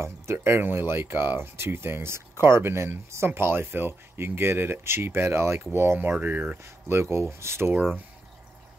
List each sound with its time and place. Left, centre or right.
0.0 s speech: right
6.9 s speech: right